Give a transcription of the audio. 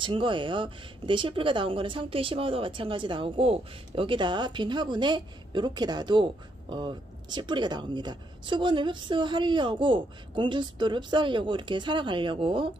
증거예요. 근데 실뿌리가 나온 거는 상토에 심어도 마찬가지 나오고, 여기다 빈 화분에 이렇게 놔도 실뿌리가 나옵니다. 수분을 흡수하려고, 공중습도를 흡수하려고 이렇게 살아가려고.